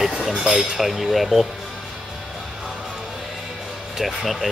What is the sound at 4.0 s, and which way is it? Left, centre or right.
Speech, centre.